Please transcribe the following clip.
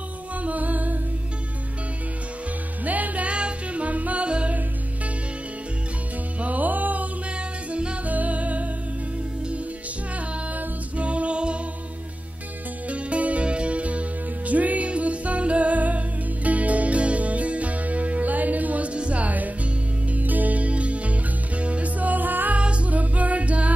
Woman named after my mother. My old man is another child that's grown old. If dreams were thunder, lightning was desire. This old house would have burned down.